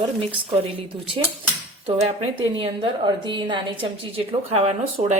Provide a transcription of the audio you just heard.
Mix કરી લીધું છે. તો હવે આપણે તેની અંદર અડધી નાની ચમચી જેટલો ખાવાનો સોડા.